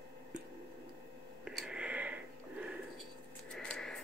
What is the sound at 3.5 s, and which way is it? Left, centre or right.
Sniff, centre.